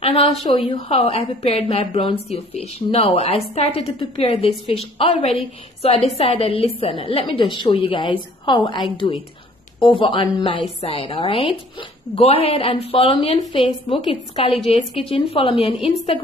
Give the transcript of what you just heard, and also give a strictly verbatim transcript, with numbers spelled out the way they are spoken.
And I'll show you how I prepared my brown stew fish. Now, I started to prepare this fish already, so I decided, listen, let me just show you guys how I do it over on my side, all right? Go ahead and follow me on Facebook. It's Cali J's Kitchen. Follow me on Instagram.